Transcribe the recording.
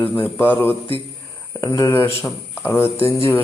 ഇപ്പോൾ 62 ലക്ഷം, 65.